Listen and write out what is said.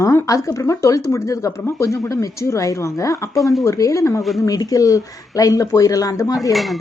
அதுக்கப்புறமா 12th முடிஞ்சதுக்கப்புறமா கொஞ்சம் கூட மெச்சூர் ஆயிடுவாங்க. அப்போ வந்து ஒரு வேளை நமக்கு வந்து மெடிக்கல் லைனில் போயிடலாம், அந்த மாதிரி எதுவும்.